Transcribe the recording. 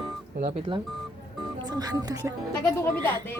Malapit lang. Sa kanto lang. Taga doon kami dati.